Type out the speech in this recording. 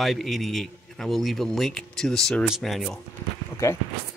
588. And I will leave a link to the service manual. Okay.